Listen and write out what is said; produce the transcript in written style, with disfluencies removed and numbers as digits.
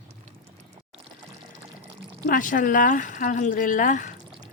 মাশাআল্লাহ, আলহামদুলিল্লাহ।